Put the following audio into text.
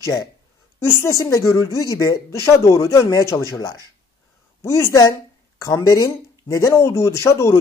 C. Üst resimde görüldüğü gibi dışa doğru dönmeye çalışırlar. Bu yüzden kamberin neden olduğu dışa doğru